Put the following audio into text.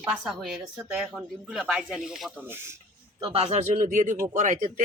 বাছা হয়ে গেছে, তো এখন ডিমগুলো বাইজা নিব প্রথমে। তো বাজার জন্য দিয়ে দিব কড়াইতে।